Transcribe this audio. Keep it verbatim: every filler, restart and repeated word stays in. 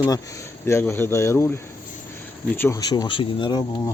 Як виглядає руль. Нічого ще в машині не роблено.